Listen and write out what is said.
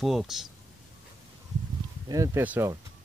Poucos. É, pessoal.